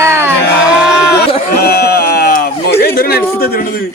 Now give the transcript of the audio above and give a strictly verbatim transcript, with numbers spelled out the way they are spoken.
আহ, এই ধরে না, সুতো ধরে না তুমি।